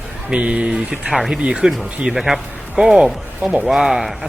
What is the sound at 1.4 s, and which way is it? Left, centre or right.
Speech, right.